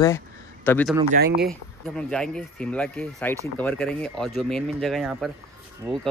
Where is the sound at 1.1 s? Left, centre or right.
Right.